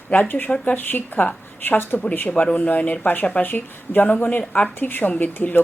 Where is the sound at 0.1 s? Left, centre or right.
Left.